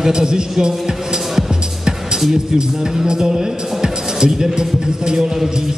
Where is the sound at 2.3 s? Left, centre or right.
Right.